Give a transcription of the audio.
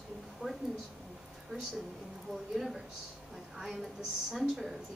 Important person in the whole universe. Like, I am at the center of the